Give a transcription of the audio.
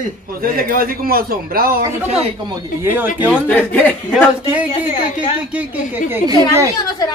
José se quedó así como asombrado, vamos, che, como, ¿y ellos qué onda? ¿Ustedes qué? ¿Y ellos qué? ¿Qué? ¿Será mío o no será?